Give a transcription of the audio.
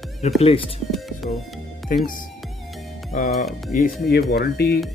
replaced. So things, ये इसमें ये वारंटी।